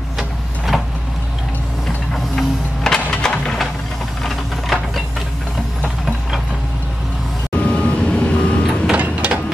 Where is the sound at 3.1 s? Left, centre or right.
Centre.